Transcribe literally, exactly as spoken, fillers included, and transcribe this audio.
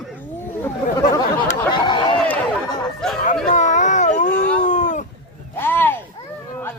அம்மா ஊ. ஏய்.